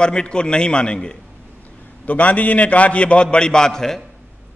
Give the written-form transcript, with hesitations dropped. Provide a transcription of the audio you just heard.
Permit को नहीं मानेंगे। तो गांधी जी ने कहा कि यह बहुत बड़ी बात है।